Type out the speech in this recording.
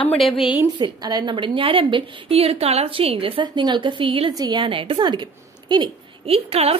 നമ്മുടെ വെയിൻസിൽ, അതായത് നമ്മുടെ ഞരമ്പിൽ ഈ ഒരു കളർ ചേഞ്ചസ് നിങ്ങൾക്ക് ഫീൽ ചെയ്യാനായിട്ട് സാധിക്കും. ഇനി ഈ കളർ